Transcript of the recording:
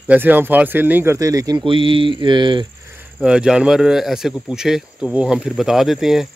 वैसे हम फार सेल नहीं करते, लेकिन कोई जानवर ऐसे को पूछे तो वो हम फिर बता देते हैं।